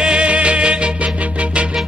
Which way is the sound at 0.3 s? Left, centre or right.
Right.